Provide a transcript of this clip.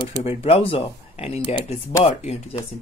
Favorite browser, and in the address bar you need to just